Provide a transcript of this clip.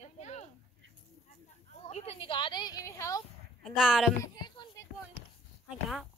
Ethan, you got it? You need help? I got him. Here's one big one. I got.